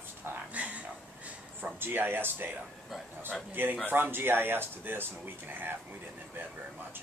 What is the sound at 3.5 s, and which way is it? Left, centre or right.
Speech, right.